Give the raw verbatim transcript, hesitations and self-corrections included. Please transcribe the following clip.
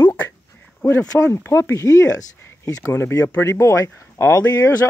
Duke, what a fun puppy he is. He's going to be a pretty boy. All the ears are